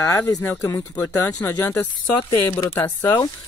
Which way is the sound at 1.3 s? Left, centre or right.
Left.